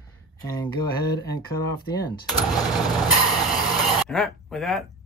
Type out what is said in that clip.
And go ahead and cut off the end. All right, with that,